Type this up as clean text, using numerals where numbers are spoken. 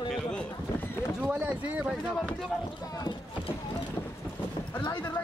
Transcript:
ये जू वाले ऐसे ही है भाई। अरे ला इधर।